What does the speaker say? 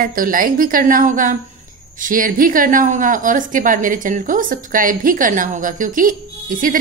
तो लाइक भी करना होगा, शेयर भी करना होगा और उसके बाद मेरे चैनल को सब्सक्राइब भी करना होगा, क्योंकि इसी।